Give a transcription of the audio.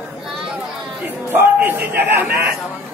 इस छोटी सी जगह में।